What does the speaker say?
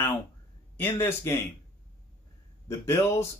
Now, in this game, the Bills